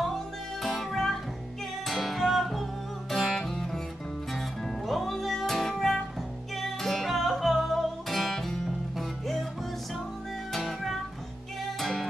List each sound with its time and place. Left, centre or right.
0.0 s music: centre
10.5 s music: centre